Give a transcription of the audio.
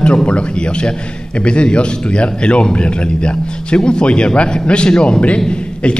Antropología, o sea, en vez de Dios, estudiar el hombre en realidad. Según Feuerbach, no es el hombre el que